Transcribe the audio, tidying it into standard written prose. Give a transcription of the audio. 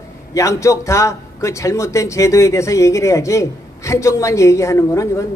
양쪽 다 그 잘못된 제도에 대해서 얘기를 해야지 한쪽만 얘기하는 거는 이건.